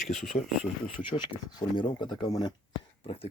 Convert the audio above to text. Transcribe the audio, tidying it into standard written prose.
Сучочки, форміровка така в мене.